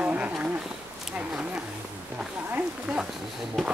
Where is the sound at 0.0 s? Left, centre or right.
Right.